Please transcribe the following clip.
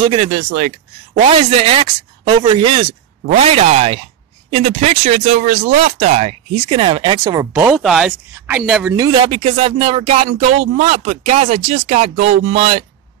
Looking at this like, why is the X over his right eye? In the picture, it's over his left eye. He's going to have X over both eyes. I never knew that because I've never gotten Goldmutt. But guys, I just got Goldmutt.